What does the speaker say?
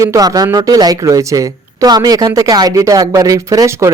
কিন্তু 58টি লাইক রয়েছে। তো আমি এখান থেকে আইডিটা একবার রিফ্রেশ করে।